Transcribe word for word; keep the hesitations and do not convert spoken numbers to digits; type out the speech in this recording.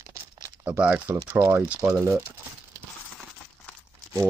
A bag full of prides by the look. Or